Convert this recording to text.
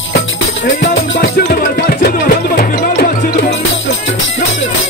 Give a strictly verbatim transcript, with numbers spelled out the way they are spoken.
Evladım bahçede var, bahçede var. Hadi bakayım ver bahçede var evladım. Hadi.